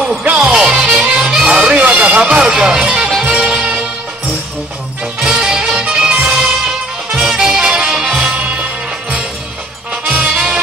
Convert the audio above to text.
Buscao. Arriba Cajamarca.